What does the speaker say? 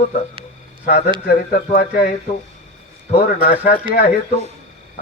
असतो. साधन चरितत्वाच्या हेतू, थोर नाशाचे हेतू.